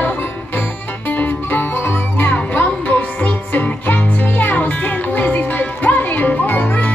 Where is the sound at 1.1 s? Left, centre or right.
Left.